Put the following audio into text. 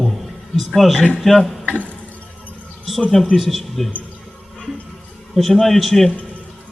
І спас життя сотням тисяч людей. Починаючи